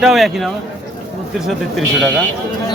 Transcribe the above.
এটাও একই নাম, 3200 3300 টাকা।